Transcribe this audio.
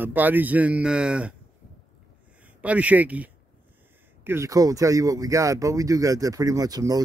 Body's in, body shaky. Give us a call, we'll tell you what we got, but we do got pretty much some no